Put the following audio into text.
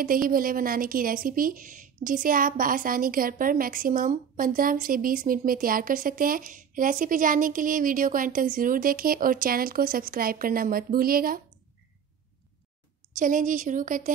दही भल्ले बनाने की रेसिपी, जिसे आप बआसानी घर पर मैक्सिमम 15 से 20 मिनट में तैयार कर सकते हैं। रेसिपी जानने के लिए वीडियो को एंड तक ज़रूर देखें और चैनल को सब्सक्राइब करना मत भूलिएगा। चलें जी शुरू करते हैं।